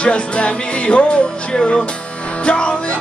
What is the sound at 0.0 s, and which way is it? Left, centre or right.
Music, left.